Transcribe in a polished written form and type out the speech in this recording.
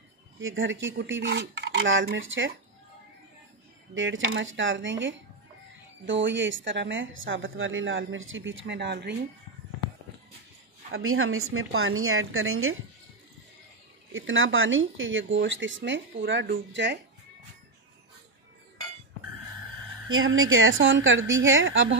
ये घर की कुटी हुई लाल मिर्च है, 1.5 चम्मच डाल देंगे। 2 ये इस तरह मैं साबुत वाली लाल मिर्ची बीच में डाल रही हूँ। अभी हम इसमें पानी ऐड करेंगे, इतना पानी कि ये गोश्त इसमें पूरा डूब जाए। ये हमने गैस ऑन कर दी है। अब